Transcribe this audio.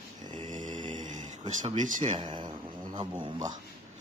E questa bici è una bomba.